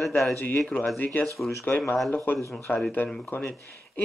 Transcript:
درجه یک رو از یکی از فروشگاه محل خودتون خریداری می‌کنید.